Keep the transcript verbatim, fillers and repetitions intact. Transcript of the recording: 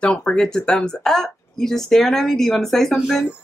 Don't forget to thumbs up. You just staring at me? Do you want to say something?